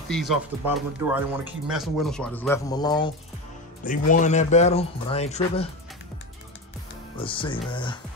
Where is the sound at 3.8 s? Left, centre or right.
Left.